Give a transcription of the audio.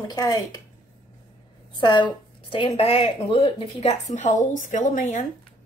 The cake. So stand back and look, and if you got some holes, fill them in.